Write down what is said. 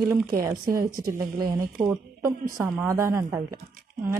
KFC കഴിച്ചിട്ടില്ലെങ്കിൽ എനിക്ക് ഒട്ടും സമാധാനം ഉണ്ടാവില്ല. അങ്ങനെ.